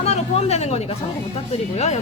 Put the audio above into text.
하나로 포함되는 거니까 참고 부탁드리고요.